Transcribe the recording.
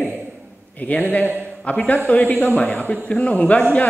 ඒ කියන්නේ දැන් අපිටත් ඔය ටිකමයි. අපිත් කරන හුඟක්.